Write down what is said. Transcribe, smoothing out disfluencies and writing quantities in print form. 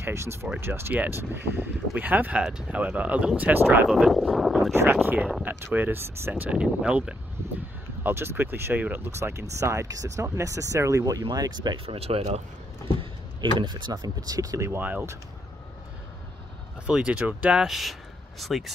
For it just yet. We have had, however, a little test drive of it on the track here at Toyota's Centre in Melbourne. I'll just quickly show you what it looks like inside, because it's not necessarily what you might expect from a Toyota, even if it's nothing particularly wild. A fully digital dash, sleek.